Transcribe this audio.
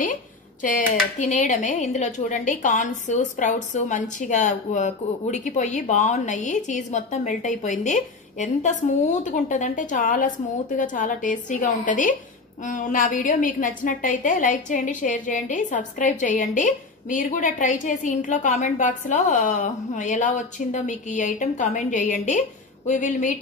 తినేయడమే. ఇందులో చూడండి, corns, sprouts మంచిగా ఉడికిపోయి బాగున్నాయి. చీజ్ మొత్తం మెల్ట్ అయిపోయింది. ఎంత స్మూత్గా ఉంటుందంటే చాలా స్మూత్గా చాలా టేస్టీగా ఉంటుంది. నా వీడియో మీకు నచ్చినట్టయితే లైక్ చేయండి, షేర్ చేయండి, సబ్స్క్రైబ్ చేయండి. మీరు కూడా ట్రై చేసి ఇంట్లో కామెంట్ బాక్స్లో ఎలా వచ్చిందో మీకు ఈ ఐటెం కామెంట్ చేయండి. We will meet.